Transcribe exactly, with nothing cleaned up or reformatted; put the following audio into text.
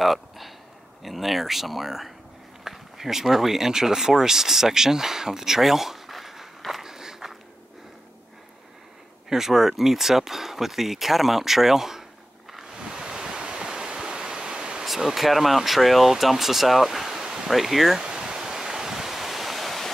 Out in there somewhere. Here's where we enter the forest section of the trail. Here's where it meets up with the Catamount Trail. So Catamount Trail dumps us out right here.